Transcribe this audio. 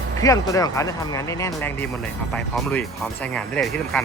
เครื่องตัวเดิมของเขาจะทำงานได้แน่นแรงดีหมดเลยเอาไปพร้อมลุยพร้อมใช้งานได้เลยที่สำคัญ